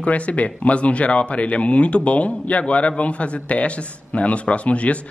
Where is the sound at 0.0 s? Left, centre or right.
Left.